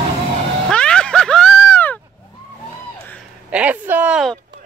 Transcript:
¡Eso!